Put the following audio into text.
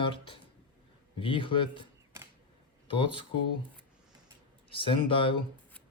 Віглет, Тоцкул, Сендайл.